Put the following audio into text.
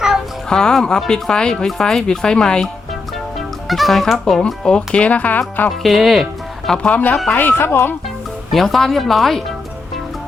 พร้อมเอาปิดไฟปิดไฟปิดไฟใหม่ ปิดไฟครับผม โอเคนะครับโอเค เอาพร้อมแล้วไปครับผมเหมียวซ่อนเรียบร้อย